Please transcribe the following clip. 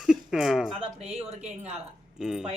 అది అప్పుడు ఏ ఊరికేం కాల.